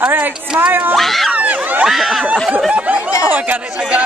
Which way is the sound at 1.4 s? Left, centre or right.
Right.